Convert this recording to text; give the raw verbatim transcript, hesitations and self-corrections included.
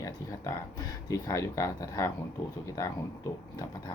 อธิคตาทีฆายุกาตถาหนตุสุขิตาหนตุสัพพทา